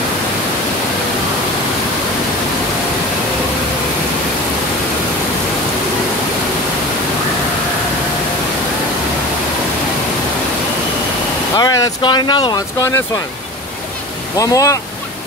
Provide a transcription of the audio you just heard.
All right, let's go on another one. Let's go on this one. One more.